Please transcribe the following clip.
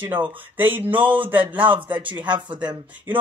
They know the love that you have for them.